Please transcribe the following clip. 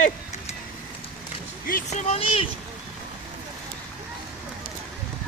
Idź, Szymon, idź!